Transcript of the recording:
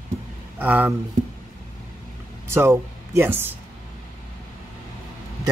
So, yes.